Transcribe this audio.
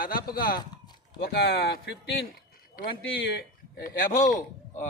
దాదాపుగా ఒక 15-20 అబౌవ్.